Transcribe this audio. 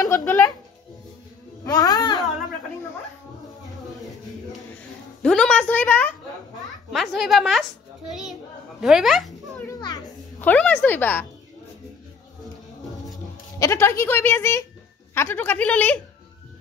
ক'ত গ'লে? ধুনু, মাছ ধৰিবা? মাছ ধৰিবা? মাছ ধৰিবা? সৰু মাছ ধৰিবা। এতিয়া তই কি কৰিবি আজি? হাতটো কাটি ললি।